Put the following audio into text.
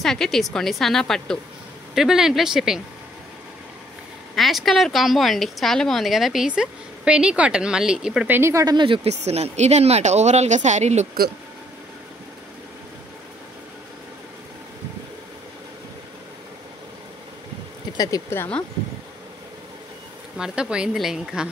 చూసాకే తీసుకోండి. సనా పట్టు 999 plus shipping. Ash colour combo అండి, చాలా బాగుంది కదా piece. Penny cotton, మళ్ళీ ఇప్పుడు పెనీ కాటన్లో చూపిస్తున్నాను. ఇదన్నమాట ఓవరాల్గా శారీ లుక్. ఇట్లా తిప్పుదామా, మడత పోయిందిలే ఇంకా.